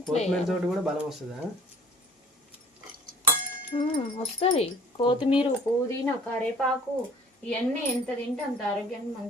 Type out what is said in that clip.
కొత్తిమీర తోటి కూడా బలం వస్తుందా? వస్తుంది. కొత్తిమీర, పుదీనా, కరివేపాకు ఇవన్నీ ఎంత తింటే అంత ఆరోగ్యానికి మంచిది.